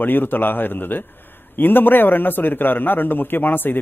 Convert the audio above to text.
வலியுறுத்தலாக இருந்தது. இந்த முறை அவர் என்ன சொல்லியிருக்கிறாருன்னா, ரெண்டு முக்கியமான செய்திகள்.